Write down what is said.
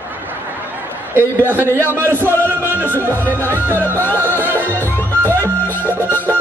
এই বেহানে আমার সরল মানুষ মনে নাই তোর।